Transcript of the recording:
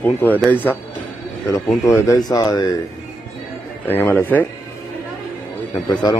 Puntos de Texas, de los puntos de Texas en MLC. Empezaron.